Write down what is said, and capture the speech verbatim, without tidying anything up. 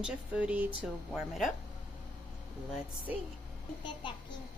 Ninja Foodi to warm it up. Let's see.